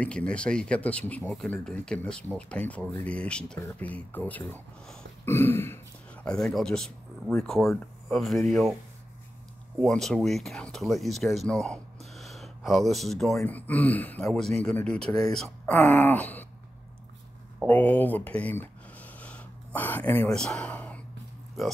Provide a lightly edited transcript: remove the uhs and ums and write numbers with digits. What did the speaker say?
They say you get this from smoking or drinking. This is the most painful radiation therapy you go through. I think I'll just record a video once a week to let you guys know how this is going. I wasn't even going to do today's. All the pain. Anyways, I'll